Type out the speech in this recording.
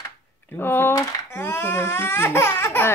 Oh.